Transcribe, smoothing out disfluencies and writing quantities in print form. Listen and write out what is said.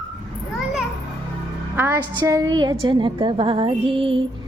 ಆಶ್ಚರ್ಯಜನಕವಾಗಿ.